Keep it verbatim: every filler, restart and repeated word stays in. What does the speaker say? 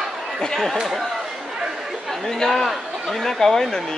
みんな、みんな可愛いのに。